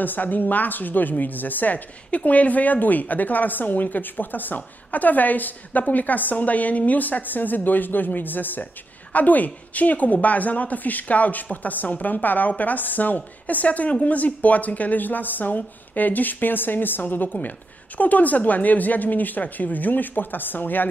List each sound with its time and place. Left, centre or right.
0.0 s a woman's voice: left